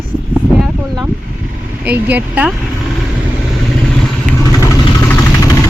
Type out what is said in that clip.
Share করলাম এই গেটটা।